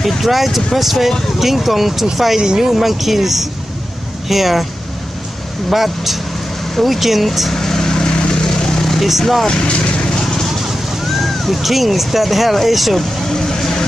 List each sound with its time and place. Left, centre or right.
0.0 s speech: centre
2.4 s speech: centre
2.7 s speech: centre
5.7 s speech: centre
7.5 s vehicle: centre; by 8.5 s left
8.6 s vehicle: centre
9.5 s vehicle: left
11.1 s speech: centre
13.3 s vehicle: centre